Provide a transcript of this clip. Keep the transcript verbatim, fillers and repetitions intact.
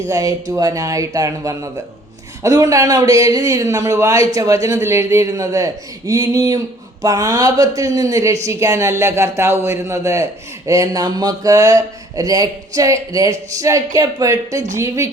കയറ്റുവാനായിട്ടാണ് വന്നത്. അതുകൊണ്ടാണ് അവിടെ എഴുതിയിരുന്നത്, നമ്മൾ വായിച്ച വചനത്തിൽ എഴുതിയിരുന്നത്, ഇനിയും പാപത്തിൽ നിന്ന് രക്ഷിക്കാനല്ല കർത്താവ് വരുന്നത്, നമുക്ക് രക്ഷ രക്ഷിക്കപ്പെട്ട് ജീവി.